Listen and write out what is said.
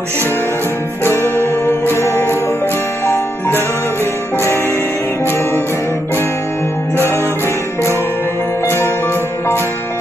Ocean floor, loving neighbor, loving Lord.